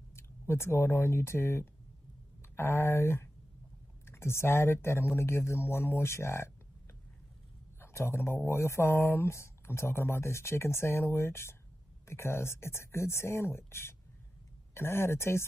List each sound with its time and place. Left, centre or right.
0.1 s speech: left
7.8 s speech: left